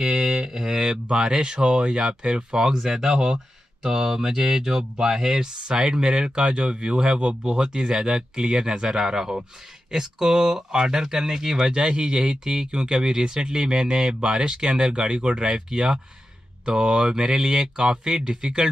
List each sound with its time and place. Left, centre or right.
0.0 s mantra: centre
1.1 s speech: right
2.7 s speech: centre